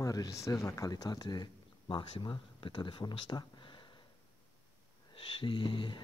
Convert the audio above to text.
Înregistrez la calitate maximă pe telefonul ăsta și.